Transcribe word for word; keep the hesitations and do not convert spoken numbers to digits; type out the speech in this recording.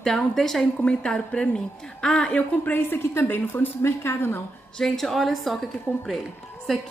Então, deixa aí no comentário pra mim. Ah, eu comprei isso aqui também, não foi no supermercado não. Gente, olha só o que eu comprei. Isso aqui.